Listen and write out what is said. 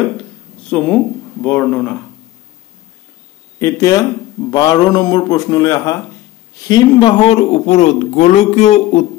চমু বৰ্ণনা। এতিয়া 12 নম্বৰ প্ৰশ্নলৈ আহা। হিমবাহৰ ওপৰত গোলকীয়।